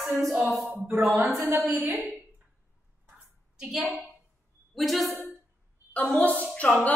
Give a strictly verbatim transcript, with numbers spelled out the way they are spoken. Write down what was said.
Absence of bronze in the period, ठीक है, which was a more stronger.